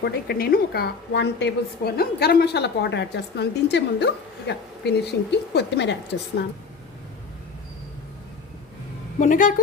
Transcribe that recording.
కూడా ఇక్కడ నేను ఒక 1 table spoon garam masala powder add చేస్తున్నాను. దించే ముందు ఇక ఫినిషింగ్కి కొత్తిమీర యాడ్ చేస్తున్నాను. మునగాకు.